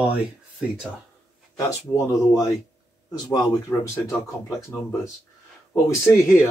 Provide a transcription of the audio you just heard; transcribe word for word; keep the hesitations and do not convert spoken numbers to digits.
I theta. That's one other way as well we could represent our complex numbers. What we see here